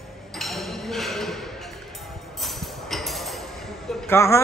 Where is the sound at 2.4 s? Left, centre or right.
Centre.